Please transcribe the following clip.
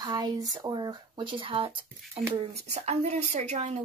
Pies or witch's hat and brooms. So I'm gonna start drawing the